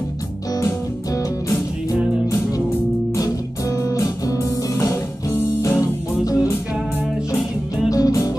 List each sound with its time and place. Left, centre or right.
3.7 s music: left
7.9 s music: left